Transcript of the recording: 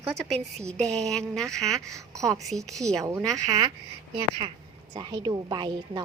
ก็จะเป็นสีแดงนะคะ ขอบสีเขียวนะคะ เนี่ยค่ะ จะให้ดูใบหน่อ